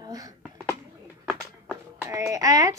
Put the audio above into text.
Alright, I had